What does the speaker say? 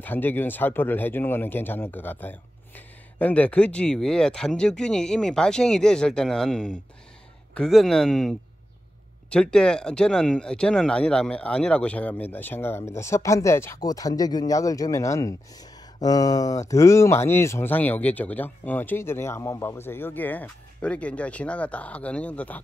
탄저균 살포를 해주는 거는 괜찮을 것 같아요. 그런데 그지 외에 탄저균이 이미 발생이 됐을 때는 그거는 절대 저는 아니라고 생각합니다. 습한데 자꾸 탄저균 약을 주면은 더 많이 손상이 오겠죠. 그죠? 저희들이 한번 봐보세요. 여기에 이렇게 이제 진화가 딱 어느 정도 다.